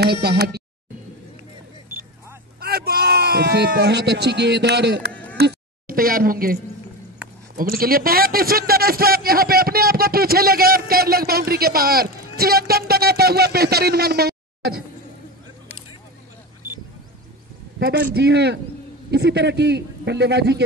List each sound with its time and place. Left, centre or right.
0.0 s speech: right
2.6 s speech: right
5.1 s a sound: centre
5.4 s a man's voice: right
17.7 s speech: right